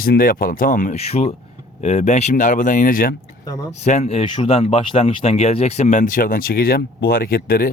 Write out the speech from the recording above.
Yapalım, tamam mı? Ben şimdi arabadan ineceğim. Tamam. Sen şuradan başlangıçtan geleceksin. Ben dışarıdan çekeceğim bu hareketleri.